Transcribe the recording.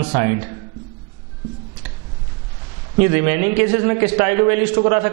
Side. ये remaining cases में किस टाइप की वैल्यू स्टोर करा सकते।